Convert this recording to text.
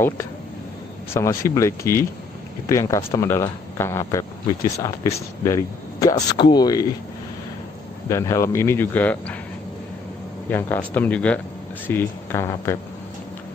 Sama si Blacky itu yang custom adalah Kang Apep, which is artis dari Gaskuy. Dan helm ini juga yang custom juga si Kang Apep.